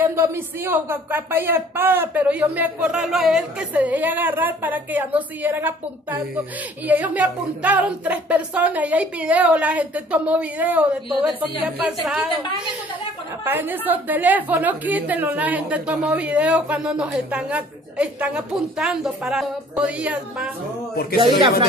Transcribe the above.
A mis hijos con capa y espada, pero yo me acorralo a él que se deje agarrar para que ya no siguieran apuntando. Y ellos me apuntaron tres personas y hay video, la gente tomó video de todo esto que ha pasado. Apaguen esos teléfonos, quítenlo, la gente tomó video cuando nos están apuntando para 2 días más. ¿Por qué se lo llevan?